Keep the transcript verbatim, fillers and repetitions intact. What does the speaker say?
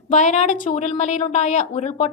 വയനാട് ചൂരൽമലയിലുണ്ടായ ഉരുൾപൊട്ടൽ.